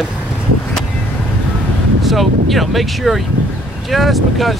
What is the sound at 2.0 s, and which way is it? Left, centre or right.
Speech, centre.